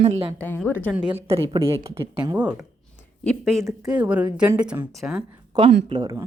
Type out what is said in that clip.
ಇಲ್ಲ ಟೈಂಗ್ ஒரு ಜಂಡು ಎಲ್ತರಿ ಪುಡಿ ಹಾಕಿಟ್ಟಿಟ್ಟೆಂಗು ಓಡು. ಇಪ್ಪ ಇದಕ್ಕೆ ஒரு ಜಂಡು ಚಮಚ ಕಾರ್ನ್ಫ್ಲೋರು.